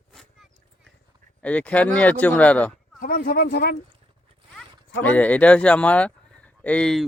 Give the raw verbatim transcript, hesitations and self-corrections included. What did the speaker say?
এই যে খের নিয়ে যাচ্ছি আমরা আরো। সাবান সাবান সাবান। এই যে এটা হচ্ছে আমার এই।